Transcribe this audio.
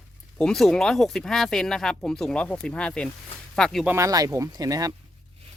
ผมสูง165เซนนะครับ ผมสูง165เซนฝักอยู่ประมาณไหล่ผมเห็นไหมครับ